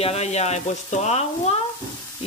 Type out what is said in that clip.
Y ahora ya he puesto agua.